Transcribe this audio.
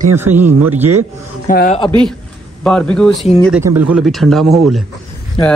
फ़हीम और ये अभी बारबेक्यू सीन, ये देखें बिल्कुल अभी ठंडा माहौल है।